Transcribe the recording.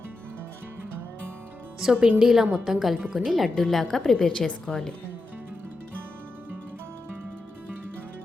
So పిండి ఇలా మొత్తం కలుపుకొని లడ్డూలాగా ప్రిపేర్ చేసుకోవాలి.